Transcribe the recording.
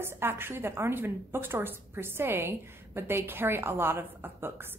Actually, that aren't even bookstores per se, but they carry a lot of books.